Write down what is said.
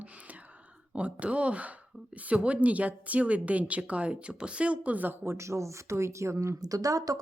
От, сьогодні я цілий день чекаю цю посилку, заходжу в той додаток.